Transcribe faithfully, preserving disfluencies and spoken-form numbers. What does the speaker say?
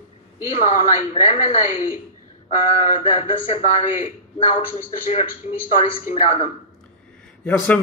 Ima ona i vremena i da, da se bavi naučno-istraživačkim istorijskim radom. Ja sam.